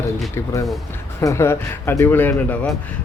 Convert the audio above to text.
ചിട്ടി പ്രേമം അടിപൊളിയാണ് കേട്ടോ. അപ്പോൾ